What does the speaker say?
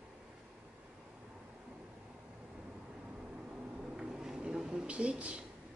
Et donc on pique.